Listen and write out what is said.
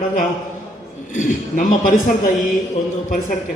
ನಮ್ಮ ಪರಿಸರದ ಈ ಒಂದು ಪರಿಸರಕ್ಕೆ.